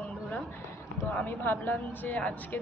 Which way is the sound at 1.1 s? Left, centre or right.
Left.